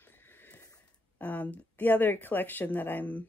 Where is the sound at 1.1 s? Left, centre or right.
Left.